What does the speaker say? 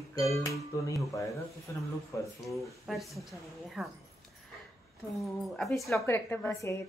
कल तो नहीं हो पाएगा, तो फिर हम लोग परसों चलेंगे। हाँ, तो अभी इस व्लॉग को रखते हैं बस यही।